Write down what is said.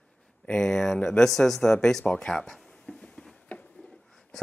And this is the baseball cap.